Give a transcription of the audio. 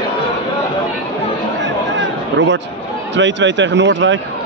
Robert, 2-2 tegen Noordwijk.